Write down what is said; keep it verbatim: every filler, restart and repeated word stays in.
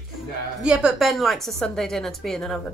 No. Yeah, but Ben likes a Sunday dinner to be in an oven.